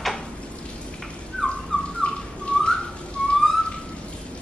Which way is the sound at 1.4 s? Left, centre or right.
Centre.